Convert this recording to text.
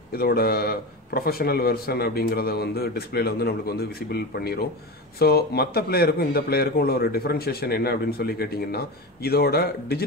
இதோட professional version அப்படிங்கிறத வந்து டிஸ்பிளேல வந்து நம்மளுக்கு வந்து விசிபிள் பண்ணிரும். ஸோ மற்ற பிளேயருக்கும் இந்த பிளேயருக்கும் உள்ள ஒரு டிஃபரன்ஷியேஷன் என்ன அப்படின்னு சொல்லி கேட்டிங்கன்னா, இதோட டிஜிட்டல்